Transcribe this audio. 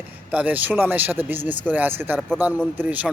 তাদের সুনামের সাথে বিজনেস করে আজকে তার প্রধানমন্ত্রীর।